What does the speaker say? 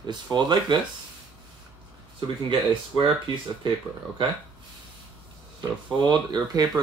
is fold like this so we can get a square piece of paper, okay? So fold your paper.